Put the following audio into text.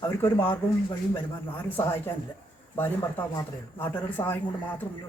അവർക്കൊരു മാർഗവും വഴിയും വരുമാനം ആരും സഹായിക്കാനില്ല. ഭാര്യയും ഭർത്താവ് മാത്രമേ ഉള്ളൂ. നാട്ടുകാരുടെ സഹായം കൊണ്ട് മാത്രം മുന്നോട്ട്.